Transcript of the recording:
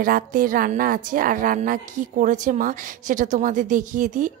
রাতে রান্না আছে, আর রান্না কি করেছে মা সেটা তোমাদের দেখিয়ে দিই।